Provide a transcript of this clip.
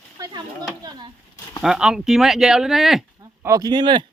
ค่อยทำต้นก่อนนะ เอากิ่งไม้ใหญ่เอาเลยนะ เอากิ่งนี้เลย